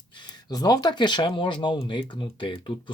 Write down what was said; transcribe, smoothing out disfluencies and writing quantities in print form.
Знов таки ще можна уникнути. Тут.